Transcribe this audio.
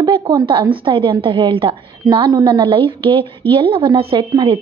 ಇರಬೇಕು ಅಂತ ಅನಿಸ್ತಾ ಇದೆ ಅಂತ ಹೇಳ್ದ. ನಾನು ನನ್ನ ಲೈಫ್ಗೆ ಎಲ್ಲವನ್ನ ಸೆಟ್ ಮಾಡಿ.